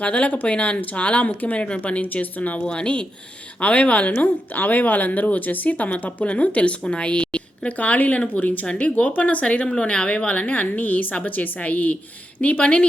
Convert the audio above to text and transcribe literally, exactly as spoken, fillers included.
కదలకపోయినా చాలా ముఖ్యమైనటువంటి పనిని చేస్తున్నావు అని అవయవాలను అవయవాలందరూ వచ్చేసి తమ తప్పులను తెలుసుకున్నాయి. ఇక్కడ ఖాళీలను పూరించండి. గోపన్న శరీరంలోని అవయవాలని అన్నీ సభ చేశాయి. నీ పనిని.